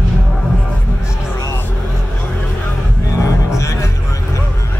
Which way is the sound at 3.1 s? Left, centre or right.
Left.